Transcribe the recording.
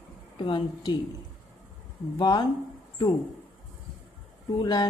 20, 1 2, 2 line.